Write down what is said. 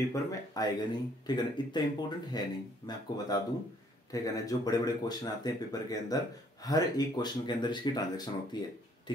Paper में आएगा नहीं, ठीक है ना, इतना इंपॉर्टेंट है नहीं, मैं आपको बता दूं, ठीक है ना। जो बड़े बड़े क्वेश्चन आते हैं पेपर के अंदर, हर एक क्वेश्चन के अंदर इसकी ट्रांजैक्शन होती है, ठीक।